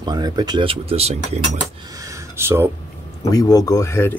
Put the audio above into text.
On it. I bet you that's what this thing came with. So we will go ahead